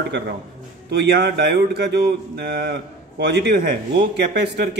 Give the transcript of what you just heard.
कर रहा हूँ। तो यहाँ डायोड का जो पॉजिटिव है वो कैपेसिटर के।